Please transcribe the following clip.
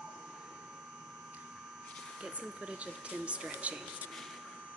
Get some footage of Tim stretching.